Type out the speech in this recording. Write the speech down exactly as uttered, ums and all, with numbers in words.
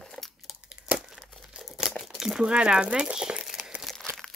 Qui pourrait aller avec.